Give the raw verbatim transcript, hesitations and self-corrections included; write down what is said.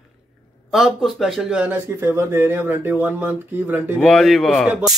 आपको स्पेशल जो है ना इसकी फेवर दे रहे हैं, warranty one month की वारंटी। वाह जी वाह। उसके।